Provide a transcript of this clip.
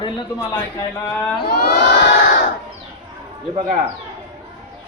आवडेल ना तुम्हाला ऐकायला? हे बघा.